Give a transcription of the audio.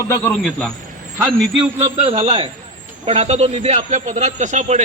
करून घेतला. हा निधी उपलब्ध झालाय, पण आता तो निधी आपल्या पदरात कसा पडेल?